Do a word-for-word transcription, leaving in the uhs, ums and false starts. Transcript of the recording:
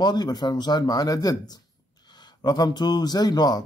الماضي، يبقى الفعل المساعد معانا did. رقم اتنين، they نقط.